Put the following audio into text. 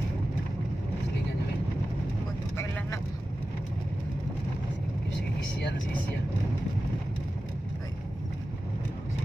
Silingan niyo eh. Buto kailan na. Si Isya na si Isya. Ay.